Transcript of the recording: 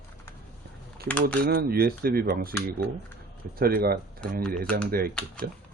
키보드는 USB 방식이고 배터리가 당연히 내장되어 있겠죠.